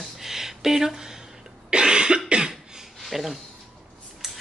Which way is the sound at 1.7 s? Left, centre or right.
Right.